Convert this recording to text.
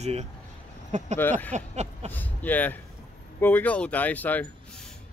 But yeah, well, we got all day, so.